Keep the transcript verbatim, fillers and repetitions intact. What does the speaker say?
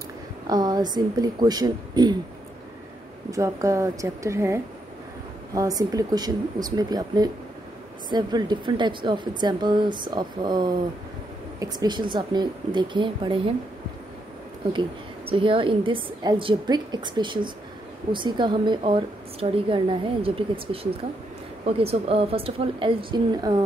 Simple equation जो आपका chapter है सिंपल इक्वेशन, उसमें भी आपने several different types of examples of expressions आपने देखे हैं, पढ़े हैं। Okay, so here in this algebraic expressions, उसी का हमें और स्टडी करना है एल्जेब्रिक एक्सप्रेशंस का। Okay, so first of all L in.